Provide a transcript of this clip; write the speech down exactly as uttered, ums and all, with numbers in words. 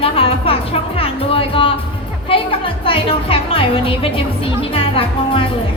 นะคะ ฝากช่องทางด้วยก็ให้กำลังใจน้องแคมหน่อยวันนี้เป็น MC ที่น่ารักมาก ๆ เลย